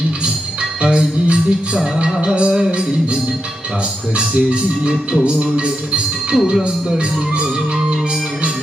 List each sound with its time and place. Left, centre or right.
0.8 s music: right
4.2 s music: right
6.3 s speech: centre